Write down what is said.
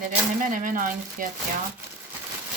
Hemen hemen aynı fiyat ya.